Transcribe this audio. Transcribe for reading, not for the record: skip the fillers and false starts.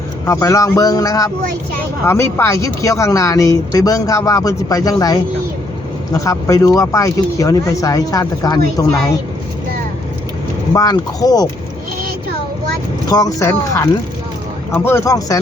เอาไปลองเบิ่งนะครับ มีป้ายเขียวๆข้างหน้านี่ ไปเบิ่งครับว่าเพิ่นสิไปจังใดนะครับ ไปดูว่าป้ายเขียวๆนี่ไปไส ชาติการอยู่ตรงไหน บ้านโคกทองแสนขัน อำเภอทองแสน